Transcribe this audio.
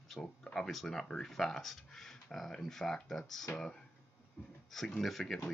So obviously not very fast. In fact, that's significantly